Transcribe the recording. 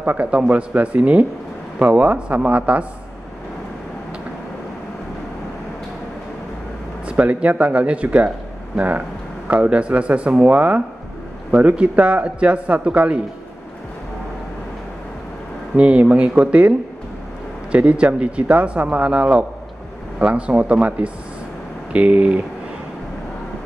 Pakai tombol sebelah sini, bawah sama atas. Sebaliknya tanggalnya juga. Nah, kalau udah selesai semua, baru kita adjust satu kali. Nih, mengikutin. Jadi jam digital sama analog langsung otomatis. Oke.